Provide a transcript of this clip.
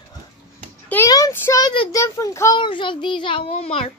They don't show the different colors of these at Walmart.